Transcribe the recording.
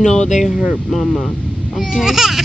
No, they hurt Mama. Okay?